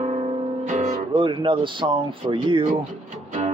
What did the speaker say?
Wrote another song for you.